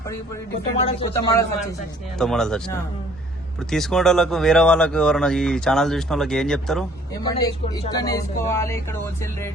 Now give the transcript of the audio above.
కొత్త మోడల్స్ వచ్చేసినాయి. కొత్త మోడల్స్ వచ్చినాయి. ఇప్పుడు తీసుకునే వాళ్ళకు, వేరే వాళ్ళకు, ఎవరైనా ఈ ఛానల్ చూసిన వాళ్ళకి ఏం చెప్తారు? ఏమంటే ఇక్కడ వేసుకోవాలి, ఇక్కడ హోల్సేల్ రేట్.